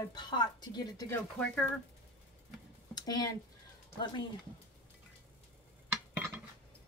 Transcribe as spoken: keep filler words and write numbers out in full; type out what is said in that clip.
Pot to get it to go quicker. And let me.